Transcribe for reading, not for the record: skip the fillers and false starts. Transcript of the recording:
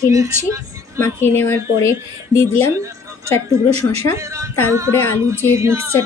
নিচ্ছি। মাখিয়ে নেওয়ার পরে দিয়ে দিলাম 4 টুকরো শসা, তার উপরে আলুর যে মিক্সচার।